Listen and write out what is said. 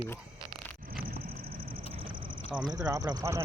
તો મિત્રો, આપણે પાડા.